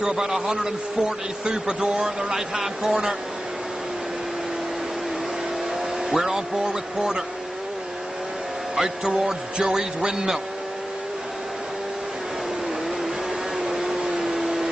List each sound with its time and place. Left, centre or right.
0.0 s a man's voice: centre
2.0 s speech: centre
6.0 s speech: centre
8.7 s speech: centre
13.6 s a sound: centre